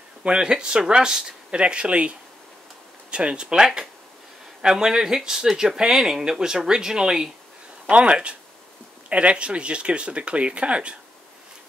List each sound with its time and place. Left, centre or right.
0.2 s speech: centre